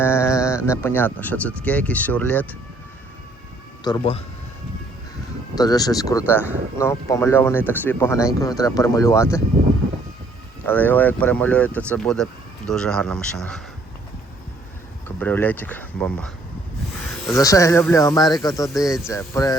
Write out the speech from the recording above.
Непонятно, що це таке, якийсь Chevrolet Turbo. Теж щось круте. Ну, помальований так собі поганенько, його треба перемалювати. Але його як перемалюють, то це буде дуже гарна машина. Кабріолетик, бомба. За що я люблю Америку, то дивіться. При